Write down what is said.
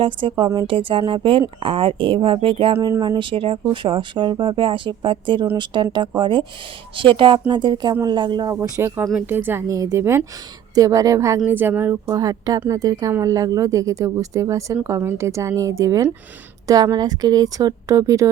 লাগছে কমেন্টে জানাবেন। আর এভাবে গ্রামের মানুষেরা খুব সহজ সরলভাবে আশীর্বাদের অনুষ্ঠানটা করে, সেটা আপনাদের কেমন লাগলো অবশ্যই কমেন্টে জানিয়ে দেবেন। তো এবারে ভাগ্নি জামার উপহারটা আপনাদের কেমন লাগলো দেখে তো বুঝতে পারছেন, কমেন্টে জানিয়ে দেবেন। তো আমার আজকের এই ছোট্ট ভিডিও।